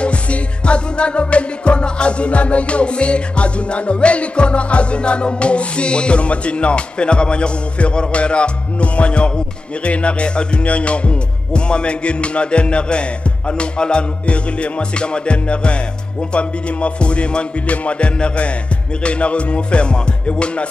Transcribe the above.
Muusi. Aduna no weli kono aduna no yurmi. Aduna no weli kono aduna no muusi. Wotolo matina fena kama ɲɔgɔn fe xɔrɔxɔra nu ma ɲɔgɔn mixi naxe aduniya ɲɔgɔn wo mamenge nuna dɛnɛxɛ anu ala nu exile masigama dɛnɛxɛ won fan bidi ma fore man gbile ma dɛnɛxɛ mixi naxe nu fɛma e won na.